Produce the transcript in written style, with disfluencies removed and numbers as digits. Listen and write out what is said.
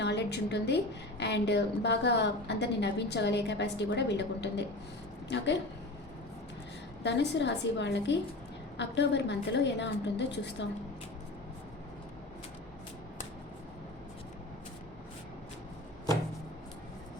Knowledge ఉంటుంది and బాగా అందరినీ నవ్వించగలిగే కెపాసిటీ కూడా వీళ్ళకు ఉంటుంది. ఓకే, ధనుసు రాశి వాళ్ళకి అక్టోబర్ మంత్లో ఎలా ఉంటుందో చూస్తాం.